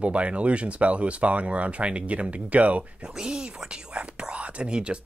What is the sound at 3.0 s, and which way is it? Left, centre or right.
Speech, centre.